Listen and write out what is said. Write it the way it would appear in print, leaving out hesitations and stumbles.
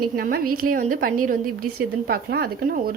இன்றைக்கி நம்ம வீட்லேயே வந்து பன்னீர் வந்து எப்படி செய்யுதுன்னு பார்க்கலாம். அதுக்கு நான் ஒரு